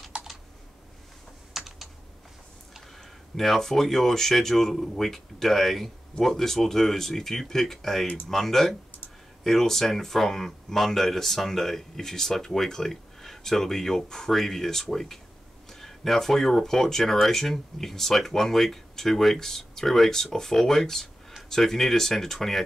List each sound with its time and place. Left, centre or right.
0.1 s computer keyboard: right
1.5 s typing: centre
3.0 s speech: centre